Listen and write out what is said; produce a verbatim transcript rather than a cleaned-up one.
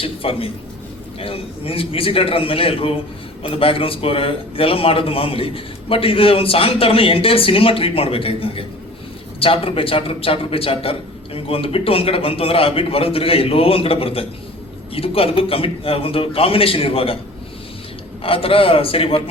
For me music director ಅಂದಮೇಲೆ ಎಲ್ಲರೂ ಒಂದು ಬ್ಯಾಕ್ಗ್ರೌಂಡ್ ಸ್ಕೋರ್ ಇದೆಲ್ಲ ಮಾಡೋದು ಮಾಮೂಲಿ. ಬಟ್ ಇದು ಒಂದು ಸಾಂಗ್ ಥರನೇ entire cinema treat ಮಾಡಬೇಕಾಯ್ತು ನನಗೆ. Chapter by chapter, chapter by chapter. ನಿಮ್ಗೆ ಒಂದು ಬಿಟ್ಟು ಒಂದು ಕಡೆ ಬಂತು ಅಂದ್ರೆ ಆ ಬಿಟ್ಟು ಬರೋದು ತಿರ್ಗಾ ಎಲ್ಲೋ ಒಂದು ಕಡೆ ಬರುತ್ತೆ. ಇದಕ್ಕೂ ಅದಕ್ಕೂ ಕಮಿಟ್ ಒಂದು ಕಾಂಬಿನೇಷನ್ ಇರುವಾಗ ಆ ಥರ ಸರಿ ವರ್ಕ್.